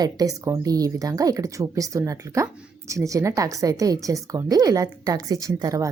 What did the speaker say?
పెట్టేసుకోండి. ఈ విధంగా ఇక్కడ చూపిస్తున్నట్లుగా చిన్న చిన్న టక్స్ అయితే ఇచ్చేసుకోండి. ఇలా టక్స్ ఇచ్చిన తర్వాత.